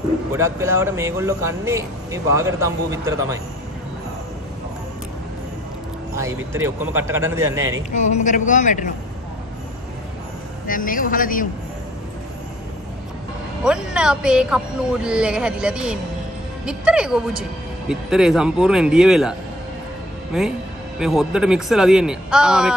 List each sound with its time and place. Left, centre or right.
0.3 s speech: centre
6.1 s speech: centre
7.9 s a man's voice: left
10.7 s a man's voice: left
13.7 s speech: centre
20.3 s speech: centre